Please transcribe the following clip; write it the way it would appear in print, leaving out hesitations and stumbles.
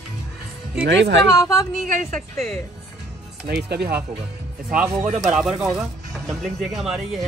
नहीं भाई, half half नहीं कर सकते। नहीं, इसका भी हाफ होगा, हाफ होगा तो बराबर का होगा। डम्पलिंग्स देखे हमारे ये है।